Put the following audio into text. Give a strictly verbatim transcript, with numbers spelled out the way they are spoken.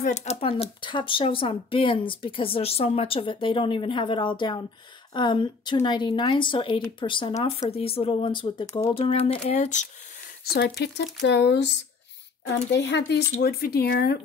It up on the top shelves on bins because there's so much of it. They don't even have it all down. Um, two ninety-nine, so eighty percent off for these little ones with the gold around the edge. So I picked up those. Um, they had these wood veneer.